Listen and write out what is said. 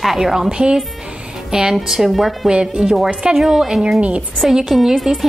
at your own pace and to work with your schedule and your needs. So you can use these